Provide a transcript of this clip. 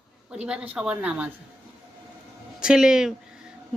পরিবারের সবার নাম আছে। ছেলে।